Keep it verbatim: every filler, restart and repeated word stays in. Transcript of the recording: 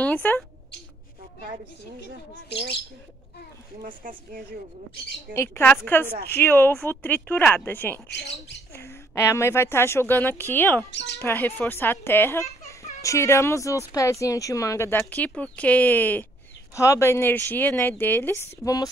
Cinza. Calcário, cinza, esterco e umas casquinhas de ovo. E cascas de ovo triturada, gente. Aí a mãe vai estar jogando aqui, ó, pra reforçar a terra. Tiramos os pezinhos de manga daqui porque rouba a energia, né, deles. Vamos.